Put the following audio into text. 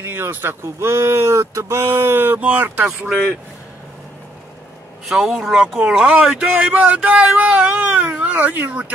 Ăsta cu, bă, bă, moartasule. Sau urlu acolo, hai, dai, bă, dai, bă, ăla nici nu te